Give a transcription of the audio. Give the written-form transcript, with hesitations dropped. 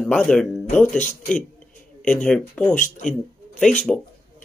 Mother noticed it in her post in Facebook.